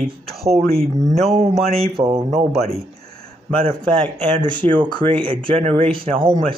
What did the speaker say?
Totally no money for nobody. Matter of fact, Andersea will create a generation of homeless.